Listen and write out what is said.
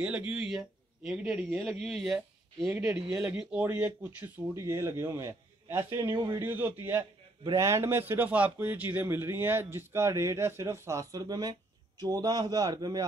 ये लगी हुई है, एक ढेरी ये लगी हुई है, एक ढेरी ये लगी, और ये कुछ सूट ये लगे हुए हैं। ऐसे न्यू वीडियोस होती है ब्रांड में, सिर्फ आपको ये चीज़ें मिल रही हैं जिसका रेट है सिर्फ 700 रुपये में, 14,000 रुपये में।